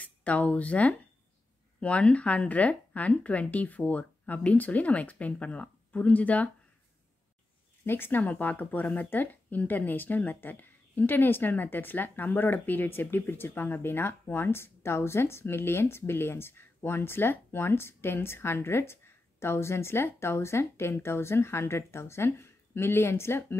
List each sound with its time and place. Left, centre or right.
0.0 s speech: left
7.8 s speech: left